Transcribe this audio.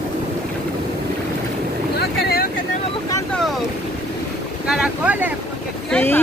No creo que andamos buscando caracoles, porque aquí hay.